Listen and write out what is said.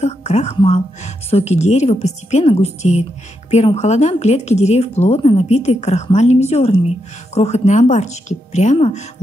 Крахмал. Соки дерева постепенно густеют. К первым холодам клетки деревьев плотно набиты крахмальными зернами. Крохотные амбарчики прямо.